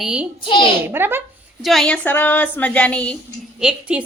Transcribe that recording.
છે, બરાબર? જો અહીંયા સરસ મજાની 1થી